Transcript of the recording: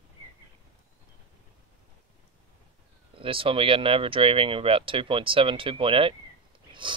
This one we get an average reading of about 2.7, 2.8.